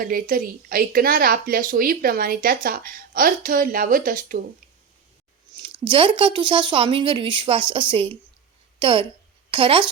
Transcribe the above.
तरी ऐकणारा आपल्या सोयीप्रमाणे त्याचा अर्थ लावत असतो. जर का तुझा स्वामींवर विश्वास असेल तर खरा.